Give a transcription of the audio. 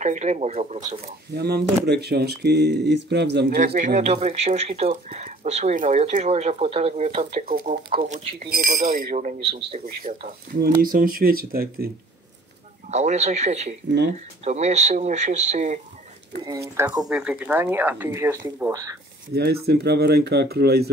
Tak źle mŏsz ôbrōcōnŏ. Ja mam dobre książki i sprawdzam, gdzie jest prawda. Jakbyś mioł dobre ksiōnżki, to słuchej, no, jŏ tyż łażã po targu, jŏ tam te koguciki niy gŏdali, że ône niy sōm z tego świata. Oni są w świecie, tak jak ty. A ône sōm w świecie. No. To my sōm wszyscy tak choby wygnani, a ty jest ich boss. Ja jestem prawa ręka króla Izraela.